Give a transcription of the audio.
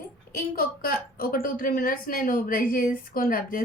ఇంకొక 2-3 మినిట్స్ నేను బ్రష్ చేసుకొని రబ్.